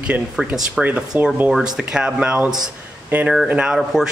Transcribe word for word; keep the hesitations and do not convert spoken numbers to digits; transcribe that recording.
You can freaking spray the floorboards, the cab mounts, inner and outer portion.